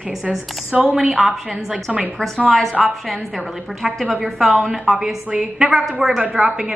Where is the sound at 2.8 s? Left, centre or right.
Centre.